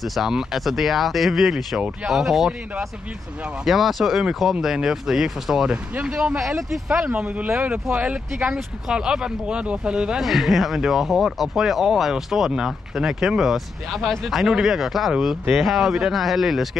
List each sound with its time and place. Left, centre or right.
0.0 s speech: centre